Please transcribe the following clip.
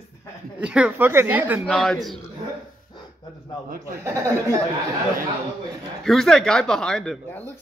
You fucking Ethan Notch. That does not look like. Who's that guy behind him? That looks.